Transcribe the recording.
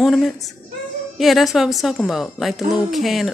Ornaments? Yeah, that's what I was talking about. Like the little can.